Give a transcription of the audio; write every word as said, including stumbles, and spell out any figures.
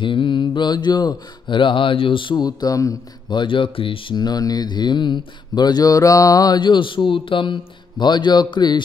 Braja Rajasutam Bhaja Krishna Nidhim Braja Rajasutam Bhaja Krishna.